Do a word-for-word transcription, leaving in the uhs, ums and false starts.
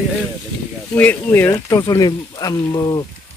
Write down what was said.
We we to so ni am.